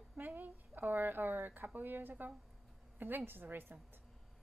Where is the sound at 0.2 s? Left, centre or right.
Right.